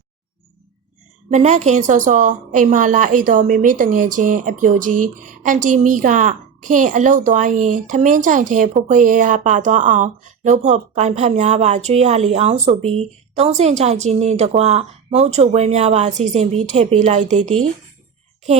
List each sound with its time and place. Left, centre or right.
1.3 s speech: right
4.9 s speech: right
5.2 s speech: right